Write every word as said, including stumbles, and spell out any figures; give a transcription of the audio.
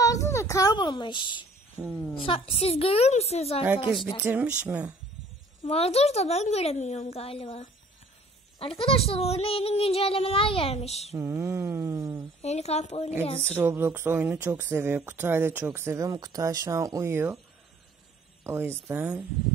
Vardı da kalmamış. Hmm. Sa- Siz görür müsünüz arkadaşlar? Herkes bitirmiş mi? Vardır da ben göremiyorum galiba. Arkadaşlar, oyuna yeni güncellemeler gelmiş. Hmm. Yeni kamp oyunu gelmiş. Edis Roblox oyunu çok seviyor. Kutay da çok seviyor ama Kutay şu an uyuyor. O yüzden.